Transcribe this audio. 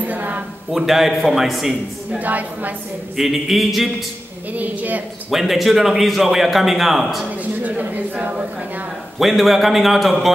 Who died for my sins. Who died for my sins. In Egypt, when the children of Israel were coming out, when they were coming out of